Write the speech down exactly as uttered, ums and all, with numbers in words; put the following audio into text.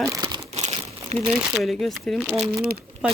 Bir de şöyle göstereyim. Onlu.